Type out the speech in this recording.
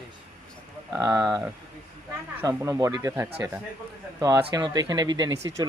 আর সম্পূর্ণ বডিতে থাকছে এটা। তো আজকের মতো এখানে বিদায় নিচ্ছি। চলে।